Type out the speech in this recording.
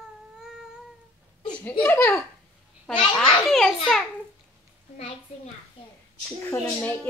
Synger du? Var det Ariel-sangen? Nej, ikke synge Ariel. Det kun Amalie.